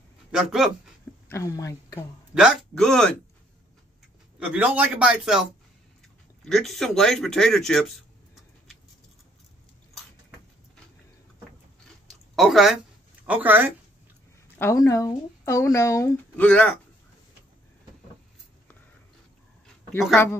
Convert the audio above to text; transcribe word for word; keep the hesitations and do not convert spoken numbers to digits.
That's good. Oh my God. That's good. If you don't like it by itself, get you some Lay's potato chips. Okay. Okay. Oh no. Oh no. Look at that. You're okay. Probably.